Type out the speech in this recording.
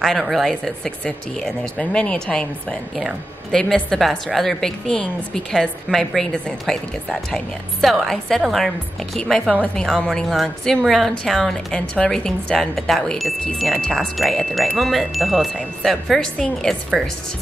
I don't realize it's 6:50, and there's been many times when, you know, they missed the bus or other big things because my brain doesn't quite think it's that time yet. So I set alarms. I keep my phone with me all morning long, zoom around town until everything's done, but that way it just keeps me on task right at the right moment the whole time. So first thing is first.